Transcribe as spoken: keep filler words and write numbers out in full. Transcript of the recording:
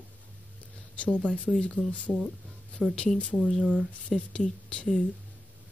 twelve by three is equal to four, thirteen fours are fifty-two.